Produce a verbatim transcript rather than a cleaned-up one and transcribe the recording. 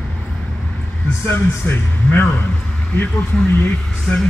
The seventh state, Maryland, April twenty-eighth, seventeen.